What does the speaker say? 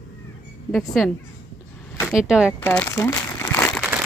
দেখছেন, এটাও একটা আছে।